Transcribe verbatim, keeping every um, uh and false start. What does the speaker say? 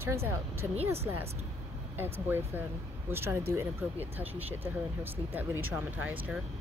Turns out Tamia's last ex-boyfriend was trying to do inappropriate touchy shit to her in her sleep that really traumatized her.